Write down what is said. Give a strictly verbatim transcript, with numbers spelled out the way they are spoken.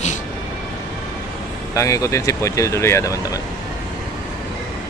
Kita ngikutin si bocil dulu ya teman-teman.